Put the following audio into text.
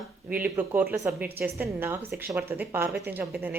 వీళ్ళు ఇప్పుడు కోర్టులో సబ్మిట్ చేస్తే నాకు శిక్ష పడుతుంది, పార్వతిని చంపింది.